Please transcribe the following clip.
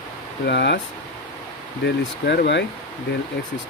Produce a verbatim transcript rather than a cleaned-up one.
Plus del square by del x.